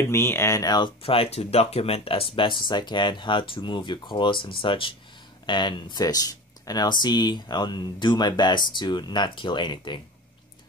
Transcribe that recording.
Me, and I'll try to document as best as I can how to move your corals and such and fish. And I'll do my best to not kill anything.